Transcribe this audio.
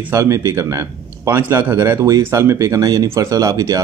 साल में पे करना है। 5 लाख अगर है तो वो एक साल में पे करना है, यानी फर्स्ट साल आपकी तैयार।